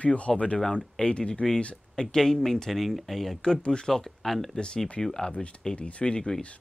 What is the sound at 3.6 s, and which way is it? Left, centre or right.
Speech, left.